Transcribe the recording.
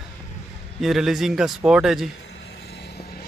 ये रिलीजिंग का स्पॉट है जी।